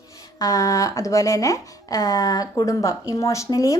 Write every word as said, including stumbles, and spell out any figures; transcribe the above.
അതുപോലെ തന്നെ കുടുംബം ഇമോഷണലിയും.